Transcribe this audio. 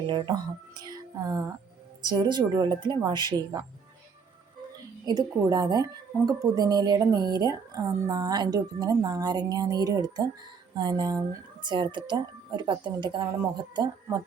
കേട്ടോ. ചെറു ചൂടുവെള്ളത്തിൽ വാഷ് ചെയ്യുക. ഇത് കൂടാതെ നമുക്ക് പുതിനയിലയുടെ നീര് അതിന്റെ ഒപ്പം തന്നെ നാരങ്ങാ നീരും എടുത്ത് പിന്നെ ചേർത്തിട്ട് ഒരു 10 മിനിറ്റൊക്കെ നമ്മുടെ മുഖത്ത്.